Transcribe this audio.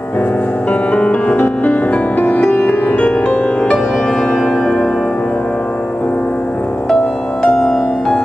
(no speech)